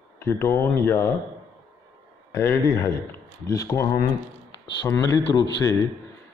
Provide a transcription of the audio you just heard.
Ketone या aldehyde, जिसको हम सम्मिलित रूप से।